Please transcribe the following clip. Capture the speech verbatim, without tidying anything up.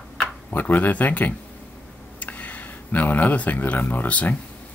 What were they thinking? Now, another thing that I'm noticing.